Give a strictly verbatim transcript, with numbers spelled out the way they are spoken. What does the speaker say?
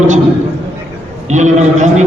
వచ్చింది. ఇవాళ మన కాంగ్రెస్.